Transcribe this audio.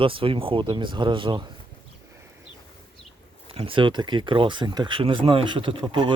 Своїм ходом із гаража. Це отакий красень. Так що не знаю, що тут по поводу.